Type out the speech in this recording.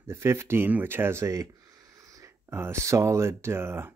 The 15, which has a solid